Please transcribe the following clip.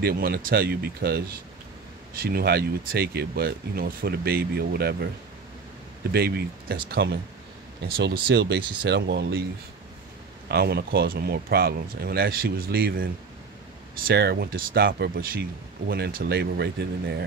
Didn't want to tell you because she knew how you would take it, but you know, it's for the baby or whatever, the baby that's coming. And so Lucille basically said, I'm going to leave. I don't want to cause no more problems. And as she was leaving, Sarah went to stop her, but she went into labor right then and there.